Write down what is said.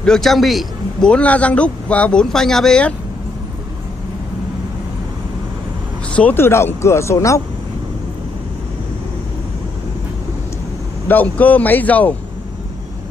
Được trang bị 4 la răng đúc và 4 phanh ABS. Số tự động, cửa sổ nóc. Động cơ máy dầu.